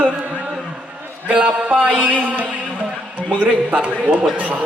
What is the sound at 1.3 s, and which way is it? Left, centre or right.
Music, right.